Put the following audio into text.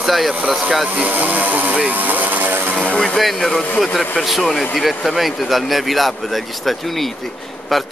Organizzai a Frascati un convegno in cui vennero due o tre persone direttamente dal Navy Lab dagli Stati Uniti.